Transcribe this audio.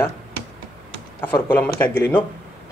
Afar column markaan gelino.